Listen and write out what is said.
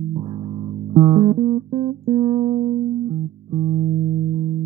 (no speech)